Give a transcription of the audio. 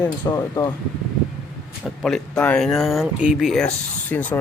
So ito, nagpalit tayo ng ABS sensor.